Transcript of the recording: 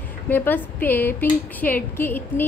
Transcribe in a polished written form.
मेरे पास pink shade की इतनी।